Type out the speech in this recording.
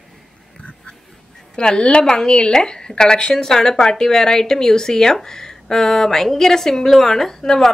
നല്ല ഭംഗിയുള്ള കളക്ഷൻസ് ആണ്. പാർട്ടി വെയർ ആയിട്ടും യൂസ് ചെയ്യാം. ഭയങ്കര സിമ്പിളുമാണ്. എന്നാൽ.